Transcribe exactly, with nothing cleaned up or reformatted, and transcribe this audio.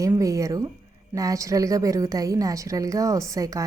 ఏం వేయరు, న్యాచురల్గా పెరుగుతాయి, న్యాచురల్గా వస్తాయి.